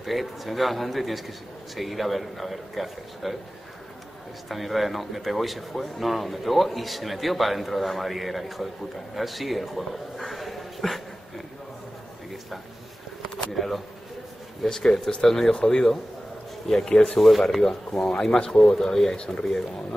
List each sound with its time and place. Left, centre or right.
0.0 s speech: centre
4.5 s speech: centre
13.6 s speech: centre
17.2 s speech: centre